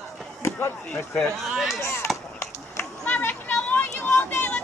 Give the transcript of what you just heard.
Nice pitch. Nice. Come on, Rocky, no more you all day.